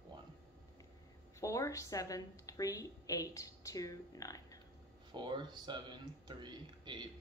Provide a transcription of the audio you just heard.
1. 473829. 4738.